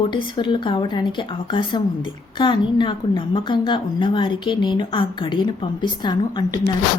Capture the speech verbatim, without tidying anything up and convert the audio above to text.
కోటీశ్వరులు కావడానికి అవకాశం ఉంది. కానీ నాకు నమ్మకంగా ఉన్నవారికే నేను ఆ గడియను పంపిస్తాను అంటున్నారు.